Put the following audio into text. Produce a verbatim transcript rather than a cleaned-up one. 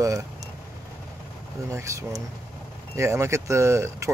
Uh, the next one. Yeah, and look at the